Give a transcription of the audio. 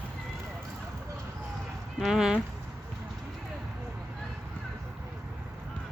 Угу.